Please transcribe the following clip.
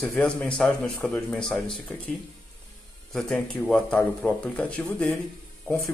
Você vê as mensagens, o notificador de mensagens fica aqui. Você tem aqui o atalho para o aplicativo dele.